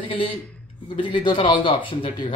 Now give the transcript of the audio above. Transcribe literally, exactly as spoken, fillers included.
Basically, basically those are all the options that you have.